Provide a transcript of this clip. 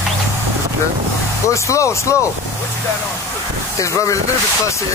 Okay. Go slow, slow. What you got on? It's probably a little bit plastic.